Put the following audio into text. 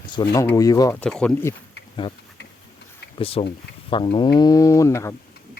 ส่วนน้องลุยก็จะขนอิฐนะครับ ไปส่งฝั่งนู้นนะครับ